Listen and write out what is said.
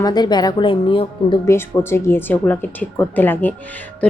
আমাদের বেড়াগুলো এমনিও কিন্তু বেশ পচে গিয়েছে, ওগুলোকে ঠিক করতে লাগে। তো।